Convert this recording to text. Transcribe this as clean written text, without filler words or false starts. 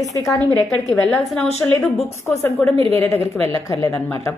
కానీ మీరు ఎక్కడికి వెళ్ళాల్సిన అవసరం లేదు. బుక్స్ కోసం కూడా మీరు వేరే దగ్గరికి వెళ్ళక్కర్లేదు అనమాట.